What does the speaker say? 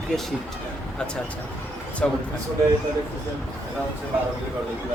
Sheet. আচ্ছা আচ্ছা, চমৎকার। পিছনে এটা দেখতেছেন, এটা হচ্ছে 12 মিলি গর্জন।